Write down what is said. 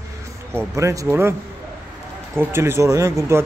Xo'p, birinchi bo'lib ko'pchilik so'ragan.